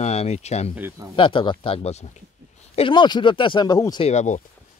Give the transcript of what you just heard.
Nem, itt sem. Itt nem. Letagadták, bazd meg. És most jutott eszembe, 20 éve volt.